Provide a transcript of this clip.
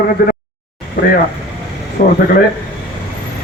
പ്രിയ സുഹൃത്തുക്കളെ.